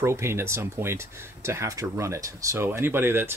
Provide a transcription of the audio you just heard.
Propane at some point to have to run it. So anybody that